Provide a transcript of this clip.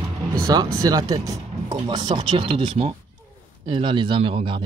Et ça, c'est la tête qu'on va sortir tout doucement. Et là, les amis, regardez.